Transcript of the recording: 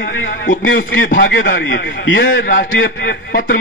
उतनी उसकी भागीदारी। ये राष्ट्रीय पत्र।